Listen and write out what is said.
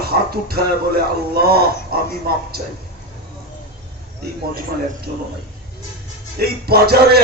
হাত উঠায় বলে, আল্লাহ আমি মাপ চাই। এই মজমায় একজনও নাই, এই বাজারে।